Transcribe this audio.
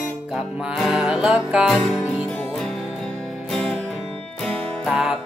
กลับมาละกันอีกหน ตราบ